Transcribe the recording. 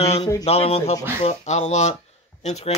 Dollar a month help us out a lot. Instagram.